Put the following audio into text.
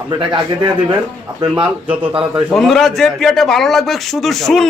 আপনি টাকা আগে দিয়ে দিবেন, আপনার মাল যত তাড়াতাড়ি সম্ভব। বন্ধুরা, যে পেয়ারটা ভালো লাগবে শুধু শুন।